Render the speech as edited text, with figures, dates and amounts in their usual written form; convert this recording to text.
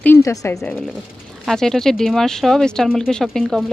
তিনটা size available. আচ্ছা, এটা হচ্ছে dimmer shop, star Mallika shopping complex.